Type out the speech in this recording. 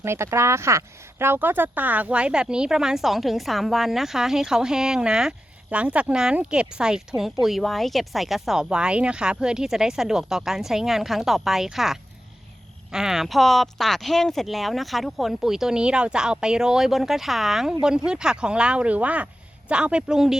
ในตะกร้าค่ะ เราก็จะตากไว้แบบนี้ประมาณ 2-3 วันนะคะ ให้เขาแห้งนะ หลังจากนั้นเก็บใส่ถุงปุ๋ยไว้ เก็บใส่กระสอบไว้นะคะ เพื่อที่จะได้สะดวกต่อการใช้งานครั้งต่อไปค่ะ พอตากแห้งเสร็จแล้วนะคะ ทุกคนปุ๋ยตัวนี้เราจะเอาไปโรยบนกระถางบนพืชผักของเราหรือว่าจะเอาไปปรุงดิน